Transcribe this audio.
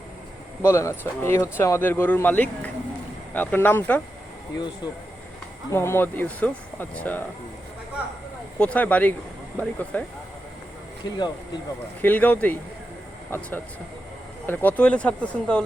বলেন। আচ্ছা, এই হচ্ছে আমাদের গরুর মালিক। আপনার নামটা? ইউসুফ। মোহাম্মদ ইউসুফ। আচ্ছা, কোথায় বাড়ি? বাড়ি কোথায়? খিলগাঁও, তিলপাড়া। খিলগাঁওতেই। আচ্ছা আচ্ছা আচ্ছা, কত হলে ছাড়তেছেন তাহলে?